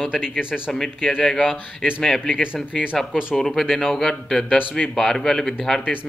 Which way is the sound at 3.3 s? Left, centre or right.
Centre.